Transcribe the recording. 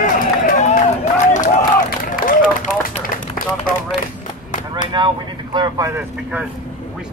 It's about culture. It's not about race. And right now we need to clarify this because we.